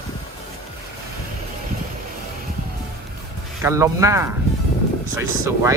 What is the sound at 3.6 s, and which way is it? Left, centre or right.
Speech, centre.